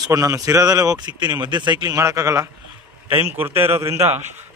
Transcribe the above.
ನಾನು ಸಿರಾದಲ್ಲೇ ಹೋಗಿ ಸಿಗ್ತೀನಿ. ಮಧ್ಯೆ ಸೈಕ್ಲಿಂಗ್ ಮಾಡೋಕ್ಕಾಗಲ್ಲ, ಟೈಮ್ ಕೊರತೆ ಇರೋದ್ರಿಂದ.